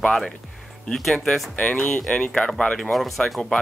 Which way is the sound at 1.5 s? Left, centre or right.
Left.